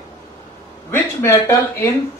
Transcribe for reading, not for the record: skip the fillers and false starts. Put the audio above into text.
Which metal in